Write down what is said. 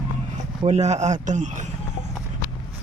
Wala atang.